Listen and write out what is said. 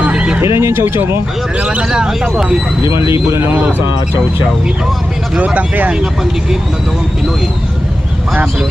Ilan yung chow chow mo? Dalawa na lang. 5,000 na lang daw sa chow chow. Blue tank yan. Na pandikit na gawang Pinoy. Ah, blue.